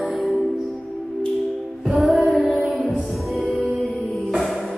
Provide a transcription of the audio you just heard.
Burning city.